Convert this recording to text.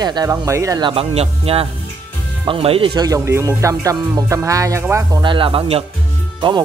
Đây bản Mỹ, đây là bản Nhật nha. Bản Mỹ thì sử dụng điện 100 120 nha các bác, còn đây là bản Nhật có.